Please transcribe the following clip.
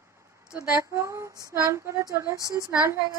তো দেখো স্নান করে চলে এসেছি, স্নান হয়ে গেছে।